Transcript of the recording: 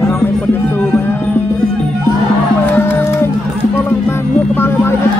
រងនេះពិតជាស៊ូមែន វិញក៏ឡើងបានងក់ក្បាលឲ្យវាយ។